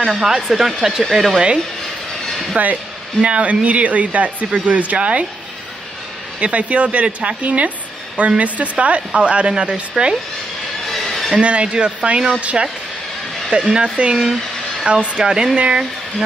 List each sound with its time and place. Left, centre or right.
0.0 s speech: centre
2.5 s speech: right
6.4 s speech: right
11.3 s speech: right
13.5 s speech: right
14.1 s a sound: centre
14.9 s speech: right